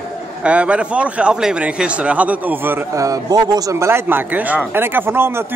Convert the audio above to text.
Bij de vorige aflevering gisteren hadden we het over bobo's en beleidmakers. Ja. En ik heb vernomen dat u